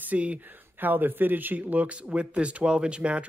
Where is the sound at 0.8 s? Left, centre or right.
Right.